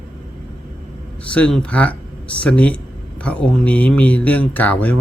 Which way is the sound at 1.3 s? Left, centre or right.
Centre.